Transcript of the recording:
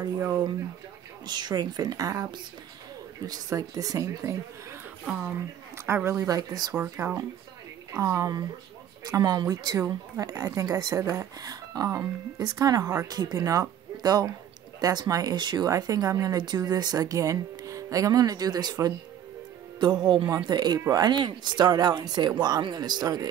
Cardio, strength, and abs, which is like the same thing. I really like this workout. I'm on week 2. I think I said that. It's kind of hard keeping up, though. That's my issue. I think I'm going to do this again. Like, I'm going to do this for the whole month of April. I didn't start out and say, well, I'm going to start the